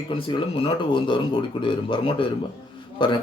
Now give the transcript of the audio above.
ഫ്രീക്വൻസികളും മുന്നോട്ട് പോകുന്തോറും കൂടിക്കൂടി വരും, പുറമോട്ട് വരുമ്പോൾ കുറഞ്ഞു.